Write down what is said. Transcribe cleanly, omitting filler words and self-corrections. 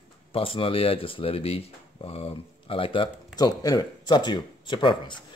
Personally, I just let it be. I like that. So anyway, it's up to you. It's your preference.